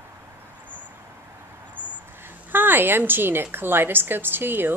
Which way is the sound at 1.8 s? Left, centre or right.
Right.